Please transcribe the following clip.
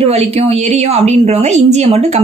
வலிக்கும் எரியும் அப்படின்றவங்க இஞ்சியை மட்டும்